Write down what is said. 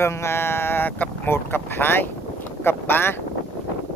Trường cấp 1, cấp 2, cấp 3.